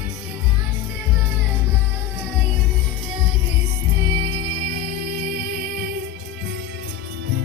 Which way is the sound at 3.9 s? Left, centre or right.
Right.